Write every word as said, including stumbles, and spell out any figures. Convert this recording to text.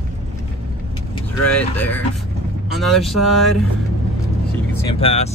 He's right there on the other side. See if you can see him pass.